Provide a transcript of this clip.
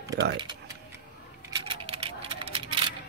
Rồi.